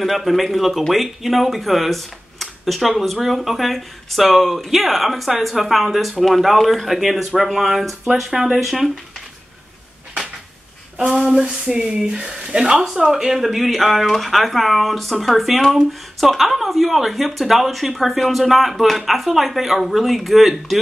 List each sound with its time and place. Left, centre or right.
0.0 s speech: centre
11.2 s speech: right
12.8 s speech: centre